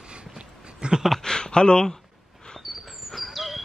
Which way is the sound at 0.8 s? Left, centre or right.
Right.